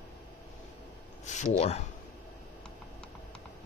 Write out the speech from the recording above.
4.